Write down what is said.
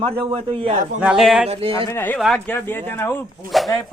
મારે જવું હોય તો યાર. ના લે, અમે નહીં વાઘ ઘેર બે જણા હું ભૂતને.